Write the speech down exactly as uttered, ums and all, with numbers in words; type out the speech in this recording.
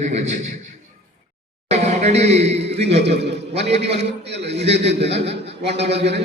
Much. Already ring అవుతుంది. One eighty one ఇదైతే ఉంటుందా? One double zero.